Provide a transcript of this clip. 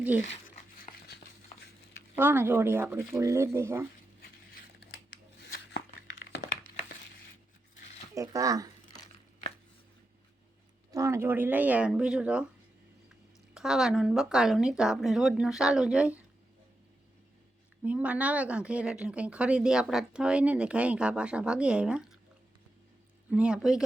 બીજી ત્રણ જોડી આપણી કુલ લીધી છે. એક આ ત્રણ જોડી લઈ આવ્યા ને બીજું તો ખાવાનું ને બકાલું નહીં તો આપણે રોજનું ચાલુ જ હોય. મહેમાન આવે કાં ઘેર એટલે કંઈ ખરીદી આપણા થઈ નહીં, કંઈ કા પાછા ભાગી આવ્યા. ને.